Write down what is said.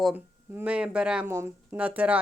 Ми беремо, натираємо.